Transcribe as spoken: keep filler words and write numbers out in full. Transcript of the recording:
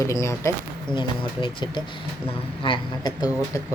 ഇങ്ങോട്ട് ഇങ്ങനെ അങ്ങോട്ട് വെച്ചിട്ട് അകത്തോട്ട്.